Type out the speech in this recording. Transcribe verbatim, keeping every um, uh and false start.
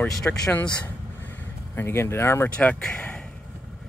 Restrictions. And you get into Armortec.